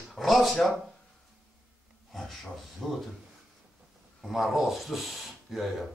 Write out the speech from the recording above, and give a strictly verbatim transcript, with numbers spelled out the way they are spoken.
Rrafsja? A, sha zotin. Ma rrasë, kështu, ja, ja.